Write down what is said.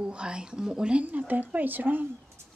Buhay. Umuulan na, Pepper. It's rain.